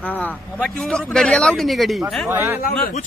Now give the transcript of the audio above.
हाँ। बाकी घड़ी अलाउड नहीं, घड़ी।